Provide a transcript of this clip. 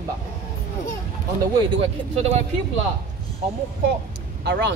Back. On the way, so there were people a ɔmo kɔ around.